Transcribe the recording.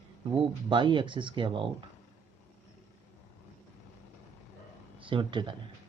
वो Y axis के about symmetrical है।